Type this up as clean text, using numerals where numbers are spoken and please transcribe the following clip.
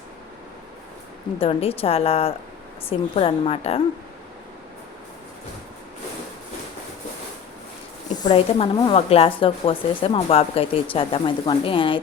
ఇదండి, చాలా సింపుల్ అన్నమాట. ఇప్పుడైతే మనము ఒక గ్లాస్లోకి పోసేస్తే మా బాబుకి అయితే ఇచ్చేద్దాం. ఇదిగోండి, నేనైతే.